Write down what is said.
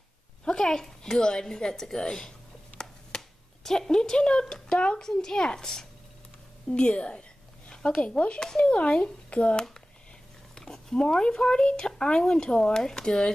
Okay. Good. That's a good. Nintendo Dogs and Cats. Good. Okay, Yoshi's New Island. Good. Mario Party Island Tour. Good.